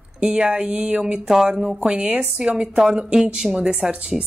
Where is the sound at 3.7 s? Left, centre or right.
Right.